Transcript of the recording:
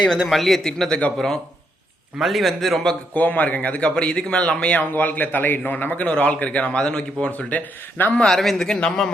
வந்து மல்லியை திட்டினதுக்கு அப்புறம் மல்லி வந்து ரொம்ப கோவமா இருக்காங்க. அதுக்கப்புறம் இதுக்கு மேலே நம்ம ஏன் அவங்க வாழ்க்கையில தலையிடணும், நமக்குன்னு ஒரு வாழ்க்கை இருக்கு, நம்ம அதை நோக்கி போவோம்னு சொல்லிட்டு நம்ம அரவிந்துக்கு நம்ம